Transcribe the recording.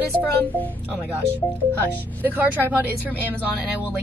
Is from, oh my gosh, hush. The car tripod is from Amazon, and I will link